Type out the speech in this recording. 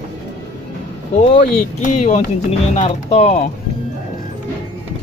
Oh, iki wong sing jenenge Narto.